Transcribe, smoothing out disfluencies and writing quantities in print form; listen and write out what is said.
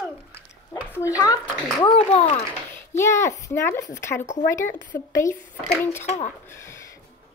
Next we have Twirlbot. Yes, now this is kind of cool right there. It's a base spinning top.